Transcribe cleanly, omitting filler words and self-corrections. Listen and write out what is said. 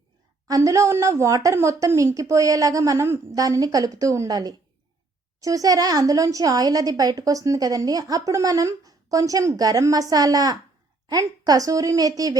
అందులో ఉన్న వాటర్ మొత్తం ఇంకిపోయేలాగా మనం దానిని కలుపుతూ ఉండాలి. చూసారా, అందులోంచి ఆయిల్ అది బయటకు వస్తుంది కదండి. అప్పుడు మనం కొంచెం గరం మసాలా అండ్ కసూరి మేతి.